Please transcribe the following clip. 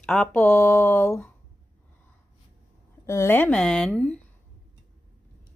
Apple, lemon.